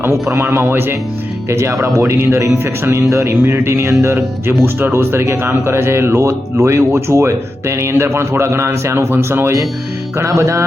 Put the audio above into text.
અમુક પ્રમાણમાં હોય છે કે જે આપણા બોડીની અંદર ઇન્ફેક્શનની અંદર, ઇમ્યુનિટીની અંદર જે બૂસ્ટર ડોઝ તરીકે કામ કરે છે. લોહી ઓછું હોય તો એની અંદર પણ થોડા ઘણા અંશે આનું ફંક્શન હોય છે. ઘણા બધા.